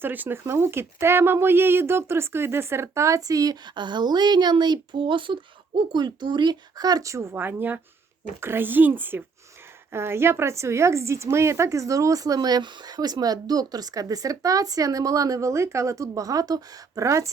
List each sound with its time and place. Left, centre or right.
0.0 s speech: right
3.8 s a woman's voice: right